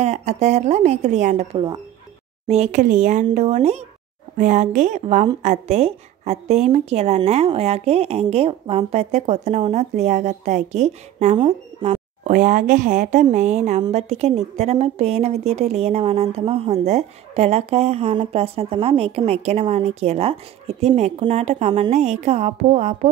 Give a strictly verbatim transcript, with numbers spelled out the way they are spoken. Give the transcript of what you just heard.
අතහැරලා මේක ලියන්න පුළුවන්. මේක ලියන්න ඕනේ ඔයාගේ වම් අතේ, අතේම කියලා නෑ, ඔයාගේ ඇඟේ වම් පැත්තේ කොතන වුණත් ලියාගත්ත හැකි. නමුත් මම ඔයාගේ හැට මේ නම්බර් ටික නිතරම පේන විදියට ලියනවා නම් තමයි හොඳ. පෙළක් අය අහන ප්‍රශ්න තමයි මේක මැකෙනවානේ කියලා. ඉතින් මැකුණාට කමක් නෑ, ඒක ආපහු ආපහු.